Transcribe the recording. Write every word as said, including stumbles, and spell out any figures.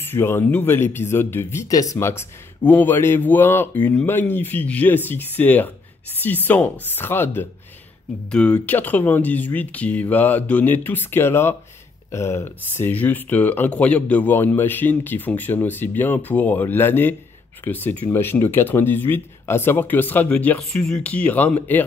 Sur un nouvel épisode de Vitesse Max où on va aller voir une magnifique G S X R six cents Strad de quatre-vingt-dix-huit qui va donner tout ce qu'elle a. Euh, c'est juste incroyable de voir une machine qui fonctionne aussi bien pour l'année, parce que c'est une machine de quatre-vingt-dix-huit. À savoir que Strad veut dire Suzuki Ram R.